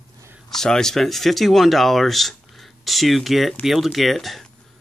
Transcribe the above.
So I spent $51 to be able to get